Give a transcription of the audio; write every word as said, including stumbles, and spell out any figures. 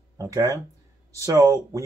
Okay? So when